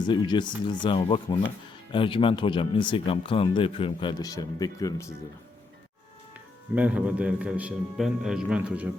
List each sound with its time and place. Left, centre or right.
0.0 s speech: centre
6.7 s a man's voice: centre